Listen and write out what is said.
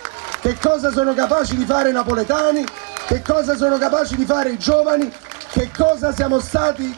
Che cosa sono capaci di fare i napoletani, che cosa sono capaci di fare i giovani, che cosa siamo stati.